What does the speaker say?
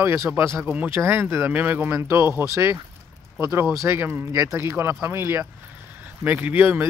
Y eso pasa con mucha gente. También me comentó José, otro José que ya está aquí con la familia, me escribió y me